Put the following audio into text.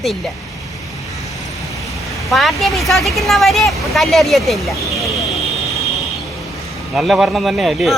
ഇല്ല. പാർട്ടിയെ വിശ്വസിക്കുന്നവര് കല്ലെറിയത്തില്ല. നല്ല ഭരണം തന്നെയല്ലേ?